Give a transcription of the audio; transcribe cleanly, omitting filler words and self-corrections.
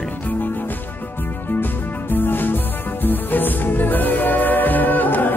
It's the new year.